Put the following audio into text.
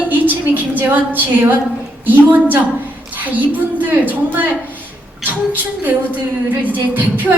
이채민, 김재원, 지혜원, 이원정. 자, 이분들 정말 청춘 배우들을 이제 대표할